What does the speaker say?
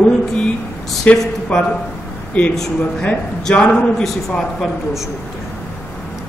की सिफत पर एक सूरत है, जानवरों की सिफात पर दो सूरतें हैं।